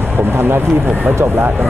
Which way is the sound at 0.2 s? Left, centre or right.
Right.